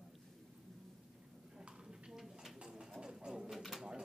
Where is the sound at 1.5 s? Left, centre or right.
Centre.